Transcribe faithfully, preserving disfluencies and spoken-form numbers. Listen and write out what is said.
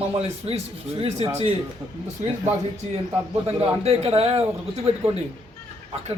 మమ్మల్ని sweets sweets ఇచ్చి, sweets box ఇచ్చి ఎంత అద్భుతంగా. అంటే ఇక్కడ ఒకటి గుర్తుపెట్టుకోండి, అక్కడ.